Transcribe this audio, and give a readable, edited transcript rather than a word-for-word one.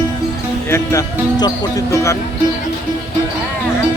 একটা চটপটির দোকান।